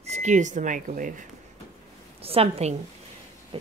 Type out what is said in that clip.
Excuse the microwave. Something.